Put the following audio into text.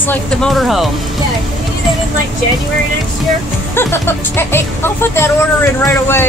Like the motorhome. Yeah, can we do that in like January next year? Okay, I'll put that order in right away.